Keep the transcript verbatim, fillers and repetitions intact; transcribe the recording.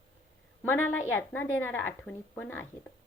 मनाला यातना देणाऱ्या आठवणी पण आहेत.